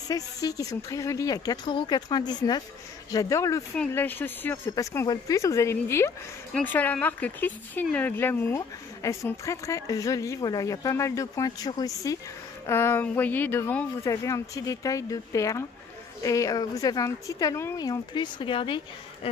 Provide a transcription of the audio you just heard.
Celles-ci qui sont très jolies à 4,99 €. J'adore le fond de la chaussure, c'est pas ce qu'on voit le plus, vous allez me dire. Donc c'est à la marque Christine Glamour. Elles sont très très jolies, voilà, il y a pas mal de pointures aussi. Vous voyez devant, vous avez un petit détail de perles. Et vous avez un petit talon et en plus, regardez,